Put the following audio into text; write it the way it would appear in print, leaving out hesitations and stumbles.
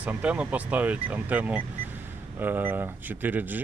Антенну поставить, антенну 4G.